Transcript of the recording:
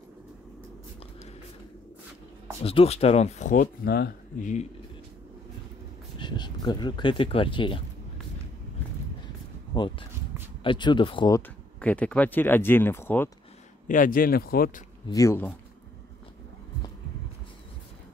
С двух сторон вход на... Сейчас покажу, к этой квартире. Вот. Отсюда вход к этой квартире, отдельный вход и отдельный вход в виллу.